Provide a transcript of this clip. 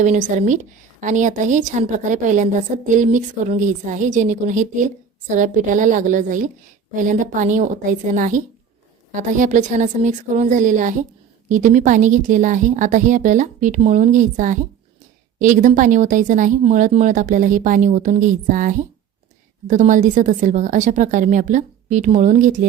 चवीनुसार मीठ. आणि आता हे छान प्रकारे पहिल्यांदा असं तेल मिक्स करून घ्यायचं आहे, जेणेकरून हे तेल सगळ्या पिठाला लागलं जाईल. पहिल्यांदा पाणी ओतायचं नाही. आता हे आपलं छान असं मिक्स करून झालेलं आहे. इथे मी पाणी घेतलेलं आहे. आता हे आपल्याला पीठ मळून घ्यायचं आहे. एकदम पाणी ओतायचं नाही, मळत मळत आपल्याला हे पाणी ओतून घ्यायचं आहे. तर तुम्हाला दिसत असेल बघा, अशा प्रकारे मी आपलं पीठ मळून घेतले.